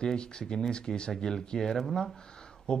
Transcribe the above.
Έχει ξεκινήσει και η εισαγγελική έρευνα.